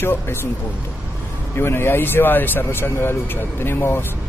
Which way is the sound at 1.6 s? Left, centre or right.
Left.